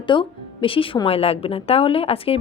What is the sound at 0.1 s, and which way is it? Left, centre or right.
A woman's voice, centre.